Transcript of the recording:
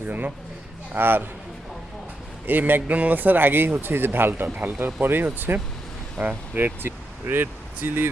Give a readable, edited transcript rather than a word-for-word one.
জন্য। আর এই ম্যাকডোনাল্ডসের আগেই হচ্ছে এই যে ঢালটার পরেই হচ্ছে রেড চিলি।